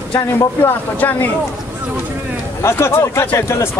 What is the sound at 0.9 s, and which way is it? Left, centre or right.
Speech, left.